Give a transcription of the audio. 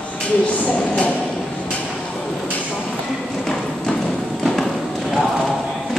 Le 7.